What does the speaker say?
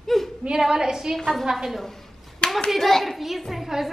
ميرا ولا إشي، حظها حلو. ماما سي جوكر please.